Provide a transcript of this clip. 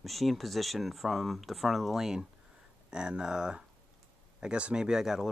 Machine position from the front of the lane, and I guess maybe I got a little